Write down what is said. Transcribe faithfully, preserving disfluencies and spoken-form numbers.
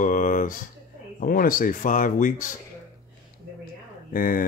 Was, I wanna say five weeks. And